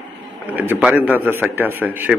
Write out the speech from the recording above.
যে বারান্দা যে সাইডটা আছে, সেই।